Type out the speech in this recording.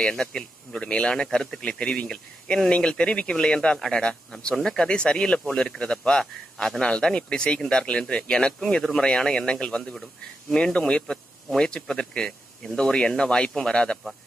எண்ணத்தில் உங்களுடைய மேலான கருத்துக்களை தெரிவிங்கள். நீங்கள் தெரிவிக்கவில்லை என்றால், அடடா நாம் சொன்ன கதை சரியில்லை போல இருக்கிறதப்பா, அதனால் தான் இப்படி செய்கின்றார்கள் என்று எனக்கும் எதிர்மறையான எண்ணங்கள் வந்துவிடும். மீண்டும் முயற்சிப்பதற்கு எந்த ஒரு எண்ண வாய்ப்பும் வராதப்பா.